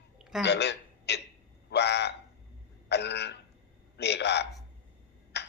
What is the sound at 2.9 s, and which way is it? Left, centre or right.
Burping, left.